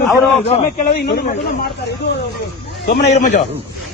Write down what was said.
ಅವರು ಕ್ಷಮೆ ಕೇಳೋದು ಇನ್ನೊಂದು ಮತ್ತೊಂದು ಮಾಡ್ತಾರೆ. ಇದು ಸುಮ್ಮನೆ ಇರು ಮಂಜು.